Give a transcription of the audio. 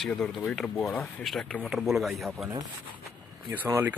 दौर तो भाई टर्बो वाला, इस ट्रैक्टर में टर्बो लगाई है अपन ने। ये सोनालिका।